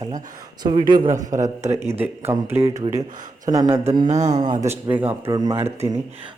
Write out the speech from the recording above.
ಅಲ್ಲ. So videographer ಹತ್ರ ಇದೆ complete video. So ನಾನು ಅದನ್ನು ಆದಷ್ಟು ಬೇಗ ಅಪ್ಲೋಡ್ ಮಾಡ್ತೀನಿ.